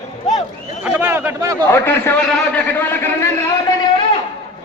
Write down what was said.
అవుటర్స్ ఎవరు రావద్దు, ఎక్కడి వాళ్ళకి రావద్దండి ఎవరు.